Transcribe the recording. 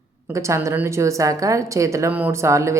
ఇంకా చంద్రుడిని చూశాక చేతిలో 3 సార్లు.